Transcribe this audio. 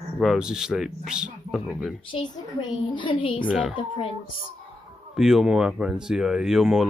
Rosie sleeps above him. She's the queen and he's like the prince. But you're more apprehensive, are you? You're more